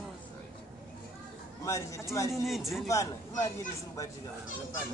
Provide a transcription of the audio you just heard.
Imari chete, imari chete. Mfana, imari chete isiri kubatika mfana.